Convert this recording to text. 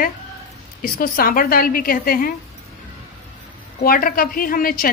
इसको सांभर दाल भी कहते हैं। क्वार्टर कप ही हमने चने।